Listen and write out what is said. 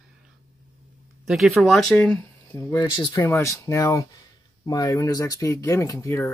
Thank you for watching, which is pretty much now my Windows XP gaming computer.